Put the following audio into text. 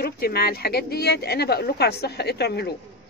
تجربتي مع الحاجات ديت أنا بقول لكم على الصح إيه تعملوه.